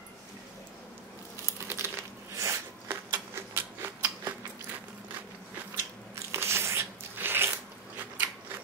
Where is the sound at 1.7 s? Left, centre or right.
Right.